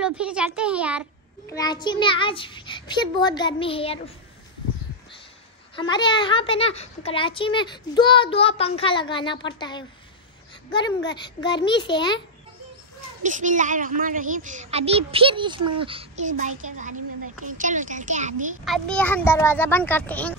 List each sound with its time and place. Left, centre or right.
0.0 s speech: centre
1.5 s a child's voice: centre
5.8 s a child's voice: centre
13.2 s a woman's voice: right
18.7 s speech: centre